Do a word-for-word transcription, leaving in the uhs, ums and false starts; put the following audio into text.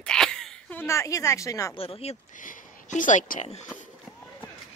Well, not he's actually not little. He, he's like ten.